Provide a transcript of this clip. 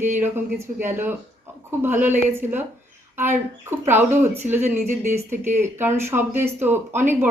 এইরকম কিছু গেল, খুব ভালো লেগেছিলো। আর খুব প্রাউডও হচ্ছিলো যে নিজের দেশ থেকে, কারণ সব দেশ তো অনেক বড়।